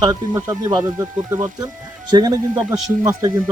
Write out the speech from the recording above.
3.5 মাসে আপনি বাজারজাত করতে পারছেন, সেখানে কিন্তু আপনার শিং মাছটা কিন্তু।